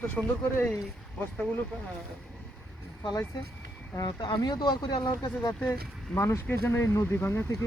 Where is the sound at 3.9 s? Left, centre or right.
Left.